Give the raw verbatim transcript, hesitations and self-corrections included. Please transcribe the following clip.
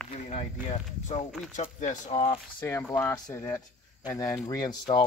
Give you an idea. So we took this off, sandblasted it, and then reinstalled.